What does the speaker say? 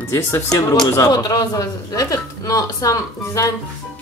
Здесь совсем другой запах. Вот розовый этот, но сам дизайн.